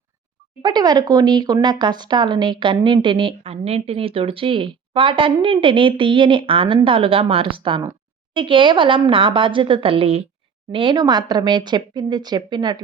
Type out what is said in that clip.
ఇప్పటి వరకు నీకున్న కష్టాలని, కన్నింటిని అన్నింటినీ తుడిచి వాటన్నింటినీ తీయని ఆనందాలుగా మారుస్తాను. ఇది కేవలం నా బాధ్యత తల్లి. నేను మాత్రమే చెప్పింది చెప్పినట్లు.